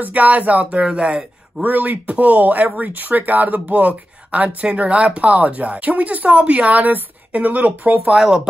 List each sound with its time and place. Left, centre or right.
0.0 s speech: right
8.1 s speech: centre